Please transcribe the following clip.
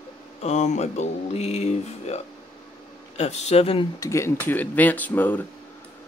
I believe, yeah, F7 to get into advanced mode.